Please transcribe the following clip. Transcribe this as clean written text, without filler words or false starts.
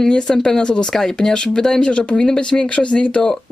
Nie jestem pewna co do skali, ponieważ wydaje mi się, że powinny być większość z nich do